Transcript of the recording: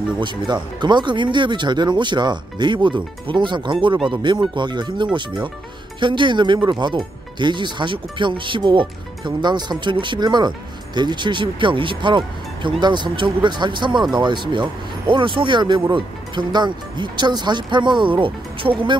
있는 곳입니다. 그만큼 임대업이 잘 되는 곳이라 네이버 등 부동산 광고를 봐도 매물 구하기가 힘든 곳이며, 현재 있는 매물을 봐도 대지 49평 15억, 평당 3,061만원, 대지 72평 28억, 평당 3,943만원 나와 있으며, 오늘 소개할 매물은 평당 2,048만원으로 초구매.